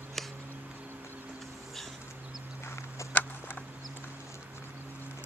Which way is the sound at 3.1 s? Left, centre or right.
Left.